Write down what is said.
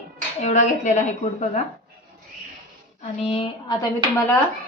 एवढा घेतलेला आहे कूट बघा. आणि आता मी तुम्हाला